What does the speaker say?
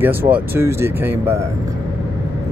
Guess what? Tuesday it came back.